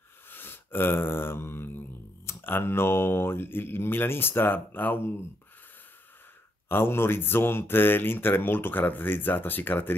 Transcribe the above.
Il milanista ha un orizzonte, l'Inter è molto caratterizzata, si caratterizza.